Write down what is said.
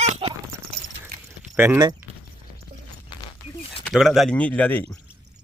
പെണ്ണെ ഇതൊക്കെ അത് അലിഞ്ഞില്ലാതെ.